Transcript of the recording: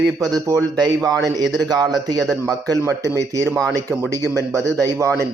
தெரிவிப்பது போல் தைவானின் எதிர்காலத்தை அதன் மக்கள் மட்டுமே தீர்மானிக்க முடியும் என்பது தைவானின்